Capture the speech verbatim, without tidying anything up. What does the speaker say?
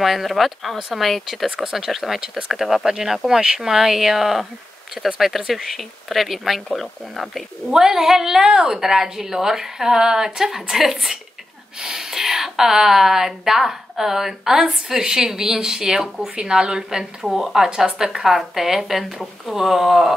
M-a enervat. O să mai citesc, o să încerc să mai citesc câteva pagini acum și mai uh, citesc mai târziu și revin mai încolo cu un update. Well, hello, dragilor! Uh, ce faceți? Uh, da, uh, în sfârșit vin și eu cu finalul pentru această carte, pentru uh,